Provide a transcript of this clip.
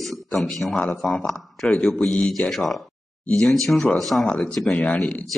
等平滑的方法，这里就不一一介绍了。已经清楚了算法的基本原理。接。